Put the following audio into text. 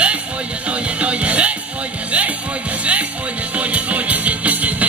โอ้ยโอ้ยโอ้ยโอ้ยโอ้ยโอ้ยโอ้ยโอ้ยโอ้ย